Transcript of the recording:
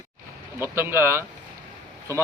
మొత్తంగా.